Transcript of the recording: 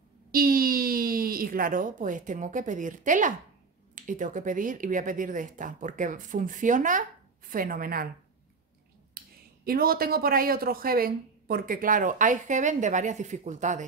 Y claro, pues tengo que pedir tela. Y tengo que pedir, y voy a pedir de esta, porque funciona fenomenal. Y luego tengo por ahí otro Heaven, porque claro, hay Heaven de varias dificultades.